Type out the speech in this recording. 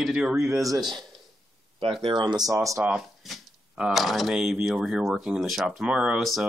To do a revisit back there on the SawStop. I may be over here working in the shop tomorrow, so